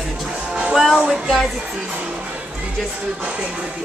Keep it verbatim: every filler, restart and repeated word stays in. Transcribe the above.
Well, with guys it's easy. You just do the thing with the